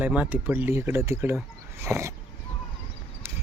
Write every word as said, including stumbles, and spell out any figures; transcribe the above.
माती पडली इकडं तिकडं.